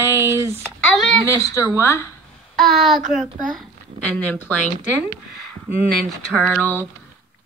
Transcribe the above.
Mr. What? Grouper. And then Plankton, Ninja Turtle.